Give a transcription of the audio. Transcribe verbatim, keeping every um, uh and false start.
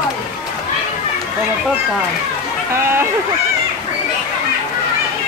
For the first time.